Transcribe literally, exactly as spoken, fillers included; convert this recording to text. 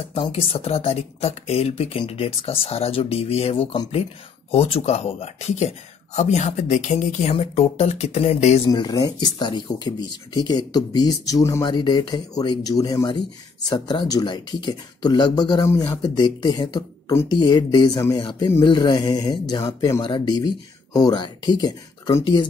सकता हूँ कि सत्रह तारीख तक A L P candidates का सारा जो डी वी है वो कंप्लीट हो चुका होगा, ठीक है। अब यहाँ पे देखेंगे कि हमें टोटल कितने डेज मिल रहे हैं इस तारीखों के बीच में, ठीक है। एक तो बीस जून हमारी डेट है और एक जून है हमारी सत्रह जुलाई, ठीक है। तो लगभग अगर हम यहाँ पे देखते हैं तो अट्ठाईस डेज हमें यहाँ पे मिल रहे हैं जहाँ पे हमारा डीवी हो रहा है, ठीक है। तो अट्ठाईस।